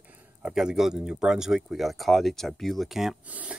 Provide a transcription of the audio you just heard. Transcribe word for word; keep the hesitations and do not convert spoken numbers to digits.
I've got to go to New Brunswick. We got a cottage at Beulah Camp.